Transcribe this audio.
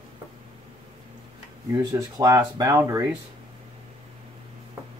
Uses class boundaries.